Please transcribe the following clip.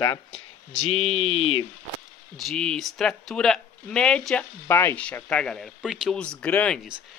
Tá? De estatura média baixa, tá, galera? Porque os grandes,